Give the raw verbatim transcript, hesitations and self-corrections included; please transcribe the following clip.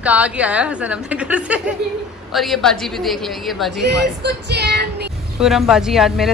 कहा कि आया हसन अपने घर से। और ये बाजी भी देख लें, ये बाजी हमारी। इसको चैन नहीं। पूरम बाजी आज मेरे।